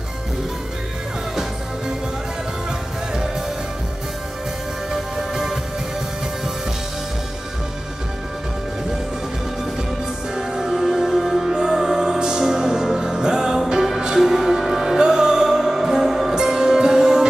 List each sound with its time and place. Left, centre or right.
4.9 s music: centre
10.3 s music: centre